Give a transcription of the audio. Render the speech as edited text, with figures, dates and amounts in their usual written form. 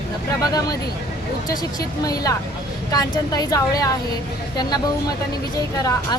प्रभागामधील उच्च शिक्षित महिला कांचनताई जावळे आहेत, त्यांना बहुमताने विजयी करा.